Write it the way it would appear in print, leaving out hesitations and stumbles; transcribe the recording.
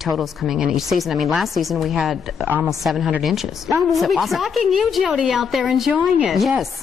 Totals coming in each season. I mean, last season we had almost 700 inches. Oh, we'll be tracking you, Jody, out there enjoying it. Yes.